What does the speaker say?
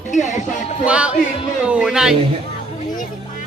เกี่ยวสัก ว้าวโอ้นาย